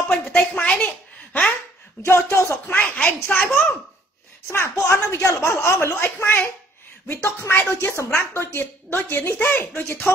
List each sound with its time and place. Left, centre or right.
0.1 s a sound: centre
2.0 s speech: left
2.6 s a woman's voice: left
4.5 s speech: left
4.7 s a woman's voice: left